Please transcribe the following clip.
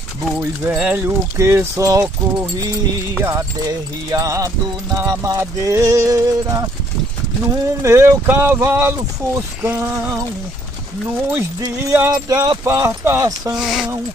Boi velho que só corria derriado na madeira, no meu cavalo fuscão, nos dias de apartação.